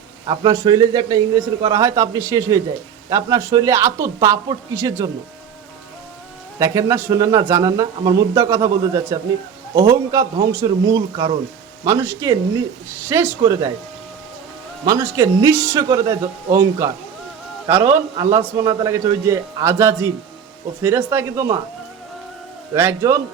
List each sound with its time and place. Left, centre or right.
0.3 s speech: centre
6.6 s speech: centre
14.8 s speech: centre
17.9 s speech: centre
22.7 s speech: centre